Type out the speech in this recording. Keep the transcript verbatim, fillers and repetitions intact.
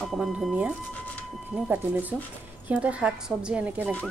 অকণমান ধনিয়া, এইখিনিও কাটি লৈছোঁ। সিহঁতে শাক চব্জি এনেকৈ।